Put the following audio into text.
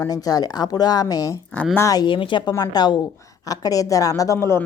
గమనించాలి. అప్పుడు ఆమె, అన్నా ఏమి చెప్పమంటావు? అక్కడ ఇద్దరు అన్నదమ్ములు.